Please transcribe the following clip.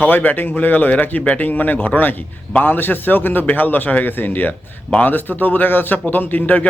সবাই ব্যাটিং ভুলে গেল, এরা কি ব্যাটিং মানে ঘটনা কি? বাংলাদেশের চেয়েও কিন্তু বেহাল দশা হয়ে গেছে ইন্ডিয়ার। বাংলাদেশ তো তবু দেখা যাচ্ছে প্রথম 3টা উইকেট।